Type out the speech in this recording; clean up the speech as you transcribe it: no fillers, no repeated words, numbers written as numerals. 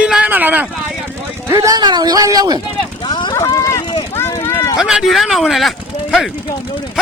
ဒီတိုင်းမှာလာမယ်ဒီတိုင်းမှာလာဒီဘက်ရောက်ဝင်ခင်ဗျာဒီတိုင်းမှာဝင်လာလားဟဲ့။